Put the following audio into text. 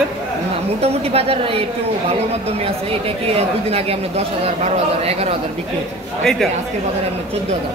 না, মোটামুটি বাজার একটু ভালো মাধ্যমে আছে। এটা কি দুদিন আগে আমরা 10,000, 12,000, 11,000 বিক্রি হচ্ছে। এইটা? আজকের বাজারে আমরা 14,000।